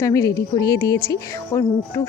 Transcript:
আমি রেডি করিয়ে দিয়েছি। ওর মুখ টুক।